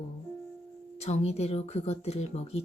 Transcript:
정의대로 그것들을 먹이.